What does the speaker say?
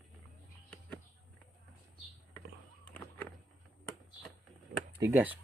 Tigas.